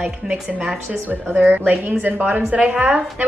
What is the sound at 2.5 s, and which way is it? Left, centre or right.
Speech, right.